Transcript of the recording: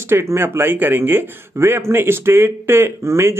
State में apply करेंगे वे अपने स्टेट में।